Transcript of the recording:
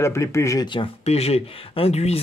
L'appeler PG, tiens. PG induisait.